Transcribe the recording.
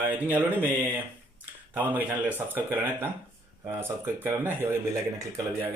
ඉතින් යාළුවනේ මේ තාමත් මගේ channel එක subscribe කරලා නැත්නම් subscribe කරන්න. ඒ වගේම bell icon එක click කරලා තියාගන්න.